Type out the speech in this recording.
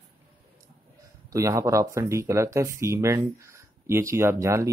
तो यहाँ पर ऑप्शन डी गलत है, सीमेंट, ये चीज़ आप जान लीजिए।